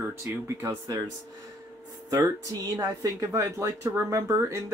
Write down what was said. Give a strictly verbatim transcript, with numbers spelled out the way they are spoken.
Two, because there's thirteen, I think, if I'd like to remember, in